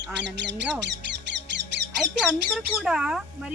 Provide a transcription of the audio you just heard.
ఆనందంగా ఉంటుంది. అయితే అందరూ కూడా మరి.